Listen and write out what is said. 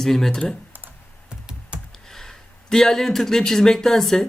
mm. Diğerlerini tıklayıp çizmektense.